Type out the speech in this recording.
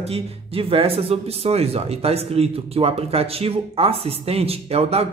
Aqui diversas opções, ó, e tá escrito que o aplicativo assistente é o da